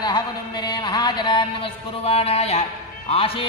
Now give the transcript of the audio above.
కుటుంబినే మహాజనాన్ నమస్కుర్వాణాయ.